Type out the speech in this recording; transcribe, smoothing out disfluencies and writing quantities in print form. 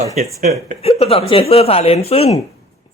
Chaser Storm Chaser Talent ซึ่ง